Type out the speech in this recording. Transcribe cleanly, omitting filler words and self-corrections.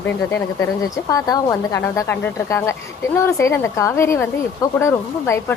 அப்படின்றது எனக்கு தெரிஞ்சிச்சு. பார்த்தா அவங்க வந்து கனவு தான் கண்டுட்டு இருக்காங்க. இன்னொரு சைடு அந்த காவேரி வந்து இப்போ கூட ரொம்ப பயப்படுறாங்க.